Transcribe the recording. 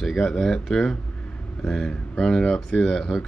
So you got that through, and then run it up through that hook.